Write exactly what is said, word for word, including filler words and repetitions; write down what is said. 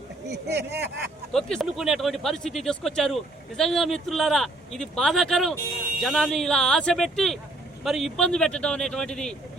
తొక్కి అనుకునేటువంటి పరిస్థితి తీసుకొచ్చారు. నిజంగా మిత్రులారా, ఇది బాధాకరం. జనాన్ని ఇలా ఆశ పెట్టి మరి ఇబ్బంది పెట్టడం అనేటువంటిది.